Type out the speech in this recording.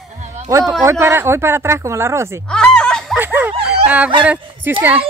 Hoy para atrás como la Rosy. Ah, pero si usted...